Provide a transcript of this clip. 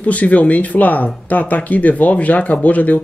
Possivelmente falou, ah, tá aqui, devolve, já acabou, já deu.